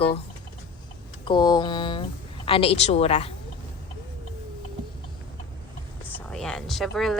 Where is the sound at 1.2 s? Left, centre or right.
Centre.